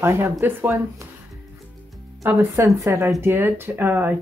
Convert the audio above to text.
I have this one of a sunset I did. I